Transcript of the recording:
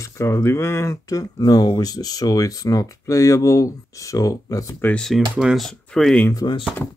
Card event. No, so it's not playable. So let's place influence. 3 influence.